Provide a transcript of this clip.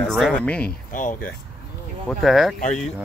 Around me. Oh, okay. What the heck? Are you?